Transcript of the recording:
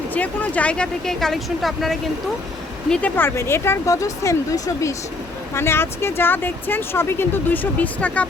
যে কোনো জায়গা থেকে এই কালেকশনটা আপনারা কিন্তু নিতে পারবেন। এটার গজ সেম 220, মানে আজকে যা দেখছেন সবই কিন্তু 220 টাকা।